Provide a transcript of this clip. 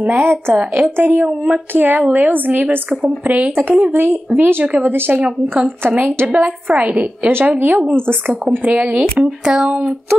Meta, eu teria uma que é ler os livros que eu comprei naquele vídeo que eu vou deixar em algum canto também, de Black Friday. Eu já li alguns dos que eu comprei ali, então tudo